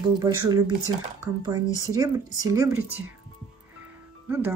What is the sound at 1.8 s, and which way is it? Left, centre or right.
Speech, centre.